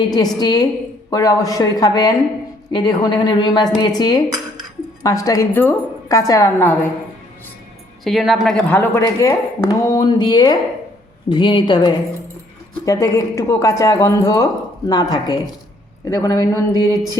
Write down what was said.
Tasty করে অবশ্যই খাবেন। এই দেখুন, এখানে রুই মাছ নিয়েছি। মাছটা কিন্তু কাঁচা রান্না হবে, সেই জন্য আপনাকে ভালো করে নুন দিয়ে ধুয়ে নিতে হবে, যাতে একটুকু কাঁচা গন্ধ না থাকে। দেখুন, আমি নুন দিয়ে নিচ্ছি।